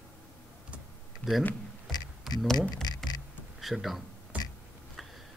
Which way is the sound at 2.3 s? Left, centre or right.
Centre.